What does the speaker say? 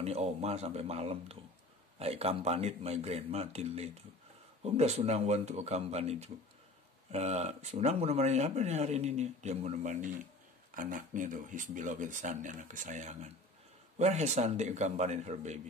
Oma sampai malam tuh. I accompanied my grandma till late tuh. Whom does Sunang want to accompany to? Sunang mau menemani apa nih hari ini nih? Dia mau menemani anaknya tuh, his beloved son, anak kesayangan. Where has Santi accompanied her baby?